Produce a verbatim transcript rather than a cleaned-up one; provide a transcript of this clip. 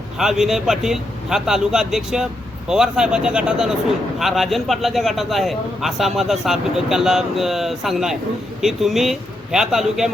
हा विनय पाटील हा तालुका अध्यक्ष पवार साहेबाच्या गटाचा नसून हा राजन पाटलाच्या गटाचा आहे, असा माझा साब त्यांना अ, सांगणं आहे की तुम्ही ह्या तालुक्यामध्ये.